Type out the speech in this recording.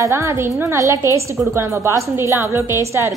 தான் அது இன்னும் நல்லா டேஸ்ட் கொடுக்கும். நம்ம பாசுந்திலாம் அவ்வளோ டேஸ்ட்டாக இருக்கும்.